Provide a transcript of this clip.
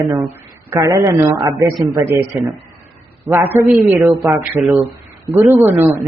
కళలను అభ్యసింపజేసెను. వాసవి విరూపాక్షులు గురువును.